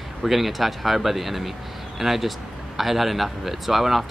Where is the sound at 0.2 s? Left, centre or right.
Centre.